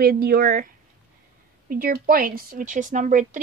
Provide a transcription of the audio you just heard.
With your points, which is number 3.